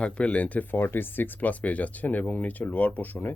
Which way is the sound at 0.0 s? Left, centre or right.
Left.